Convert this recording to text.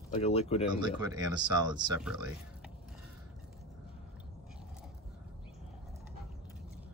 Like a liquid and a liquid and a solid separately.